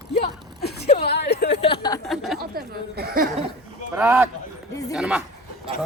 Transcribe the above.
Ya. At hemen. Bırak. Yanıma.